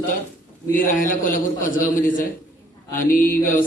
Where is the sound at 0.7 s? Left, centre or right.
Left.